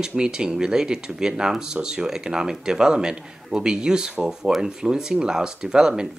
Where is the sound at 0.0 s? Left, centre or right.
Centre.